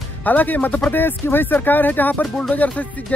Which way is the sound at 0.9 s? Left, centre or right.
Left.